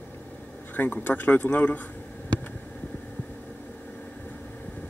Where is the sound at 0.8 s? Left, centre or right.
Left.